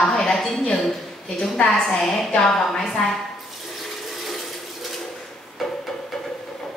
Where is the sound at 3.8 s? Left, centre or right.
Centre.